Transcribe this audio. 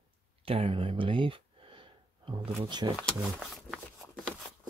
down, I believe. I'll double check. So.